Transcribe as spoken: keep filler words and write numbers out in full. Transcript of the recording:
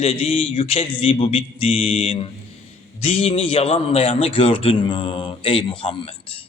Lezî yükezzibu biddin. Dini yalanlayanı gördün mü ey Muhammed?